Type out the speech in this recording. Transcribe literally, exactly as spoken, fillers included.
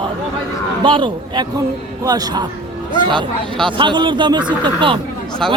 বারো, এখন কয় সাত। সাত, সাত। ছাগলের দামে তো কম। ছাগল।